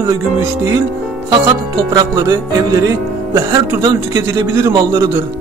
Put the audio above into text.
Ve gümüş değil, fakat toprakları, evleri ve her türden tüketilebilir mallarıdır.